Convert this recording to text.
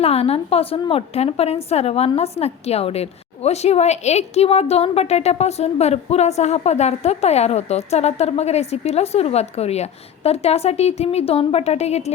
लहानांपासून मोठ्यांपर्यंत सर्वांनाच नक्की आवडेल व शिवाय 1 किंवा 2 बटाट्यापासून भरपूर असा हा पदार्थ तयार होतो. चला तर मग रेसिपीला सुरुवात करूया. तर त्यासाठी इथे मी 2 बटाटे घेतले.